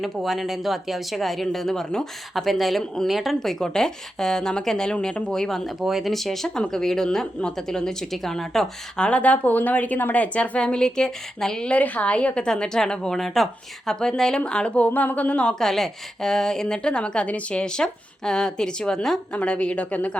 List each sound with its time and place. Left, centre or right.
0.0 s speech: centre
2.3 s speech: centre
3.4 s a woman's voice: centre
5.3 s a woman's voice: centre
5.8 s speech: centre
6.1 s a woman's voice: centre
9.0 s speech: left
10.6 s a woman's voice: centre
11.8 s a woman's voice: left
14.8 s speech: left
15.5 s a woman's voice: centre; by 20.1 s left